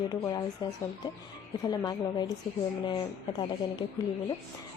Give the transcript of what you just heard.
ভিডিঅ'টো কৰা হৈছে আচলতে। এইফালে মাক লগাই দিছোঁ, মানে এটা এটা কেনেকৈ খুলিবলৈ।